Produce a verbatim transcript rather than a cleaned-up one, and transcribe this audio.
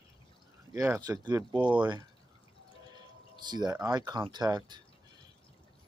Yeah, it's a good boy. See that eye contact.